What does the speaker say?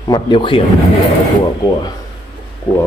Mặt điều khiển của.